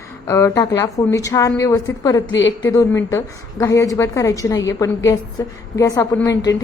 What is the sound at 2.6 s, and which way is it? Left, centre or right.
A woman's voice, centre.